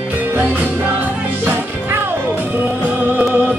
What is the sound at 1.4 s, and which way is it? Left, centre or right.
Music, right.